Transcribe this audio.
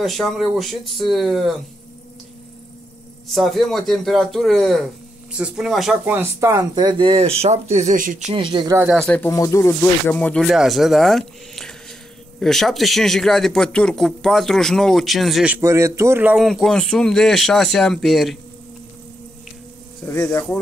Și am reușit să avem o temperatură, să spunem așa, constantă de 75 de grade. Asta e pe modulul 2, că modulează, da? 75 de grade pe tur cu 49-50 pe retur la un consum de 6 amperi. Se vede acolo.